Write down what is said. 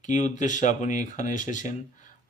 কি উদ্দেশ্যে আপনি এখানে এসেছেন?